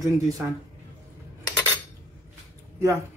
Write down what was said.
Drink this one. Yeah.